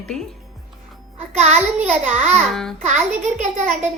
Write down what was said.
ఏంటి? ఆ కాలు ఉంది కదా, కాలు దగ్గరికి వెళ్తుంది అంటే.